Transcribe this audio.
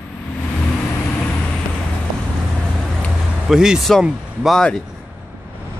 But he's somebody.